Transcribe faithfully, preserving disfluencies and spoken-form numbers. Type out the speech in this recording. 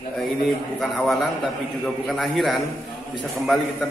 Ini bukan awalan tapi juga bukan akhiran, bisa kembali kita.